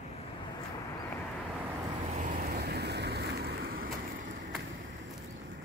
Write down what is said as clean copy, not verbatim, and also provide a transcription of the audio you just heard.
(no speech)